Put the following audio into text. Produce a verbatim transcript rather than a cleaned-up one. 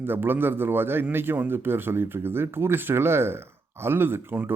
இந்த புலந்த் தர்வாஜா இன்றைக்கும் வந்து பேர் சொல்லிகிட்டு இருக்குது. டூரிஸ்ட்டுகளை அள்ளுது கொண்டு.